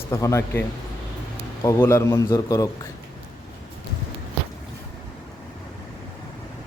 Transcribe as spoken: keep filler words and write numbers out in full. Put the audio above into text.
ব্যবস্থাপনাকে কবুল আর মঞ্জুর করুক।